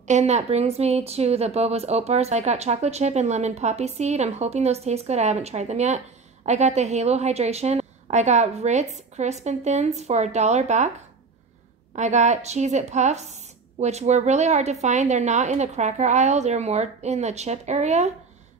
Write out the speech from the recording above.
And that brings me to the Bobo's Oat Bars. I got chocolate chip and lemon poppy seed. I'm hoping those taste good. I haven't tried them yet. I got the Halo Hydration. I got Ritz Crisp and Thins for $1 back. I got Cheez-It Puffs, which were really hard to find. They're not in the cracker aisle. They're more in the chip area.